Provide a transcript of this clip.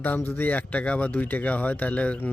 দাম যদি 1 টাকা বা 2 টাকা হয় তাহলে।